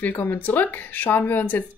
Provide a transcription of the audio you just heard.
Willkommen zurück. Schauen wir uns jetzt